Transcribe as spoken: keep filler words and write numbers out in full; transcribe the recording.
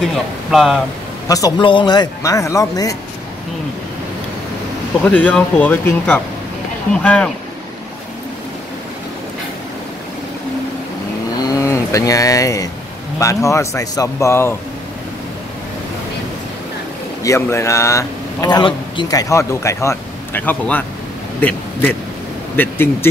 กินกับปลา ผสมโลงเลย มารอบนี้ อืม ปกติจะเอาถั่วไปกินกับ กุ้งแห้ง อืมเป็นไง ปลาทอดใส่ซอมบอล เยี่ยมเลยนะอาจารย์ลองกินไก่ทอดดูไก่ทอด ไก่ทอดผมว่าเด็ดเด็ด เด็ดจริงๆ